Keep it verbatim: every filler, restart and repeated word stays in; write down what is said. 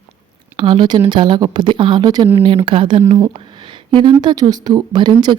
ఆలోచన చాలా గొప్పది. ఆ ఆలోచన నేను కాదన్ను. ఇదంతా చూస్తూ భరించ.